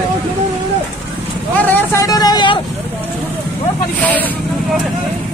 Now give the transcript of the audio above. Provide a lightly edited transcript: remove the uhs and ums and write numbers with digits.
Road side हो जाओ यार।